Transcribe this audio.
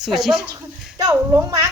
สู้ชีวิต เจ้าลงมา